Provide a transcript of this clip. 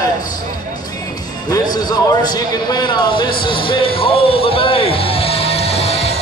This is a horse you can win on. This is Big Hole the Bay.